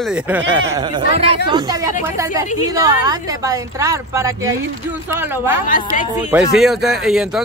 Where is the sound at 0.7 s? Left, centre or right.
Right.